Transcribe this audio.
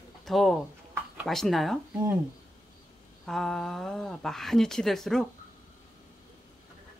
더 맛있나요? 응. 아, 많이 치댈수록?